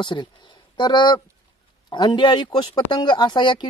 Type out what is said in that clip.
पसरेल. तर अंडी अळी कोशपतंग असा या.